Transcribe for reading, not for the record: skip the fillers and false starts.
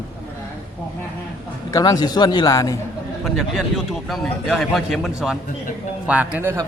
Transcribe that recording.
กำลังสิส่วนอีหลานี่เพิ่นอยากเรียน YouTube นำนี่เดี๋ยวให้พ่อเข็มเพิ่นสอน ฝากแหน่เด้อครับ